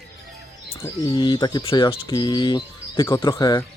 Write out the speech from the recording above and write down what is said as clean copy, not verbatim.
I takie przejażdżki tylko trochę.